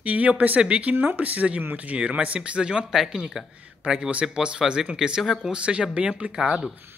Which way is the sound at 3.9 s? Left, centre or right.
Centre.